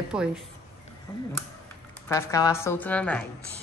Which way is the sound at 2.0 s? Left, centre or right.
Centre.